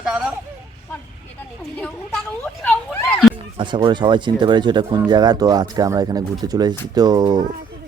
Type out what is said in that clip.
আশা করি সবাই চিনতে পেরেছো এটা কোন জায়গা। তো আজকে আমরা এখানে ঘুরতে চলে এসেছি। তো।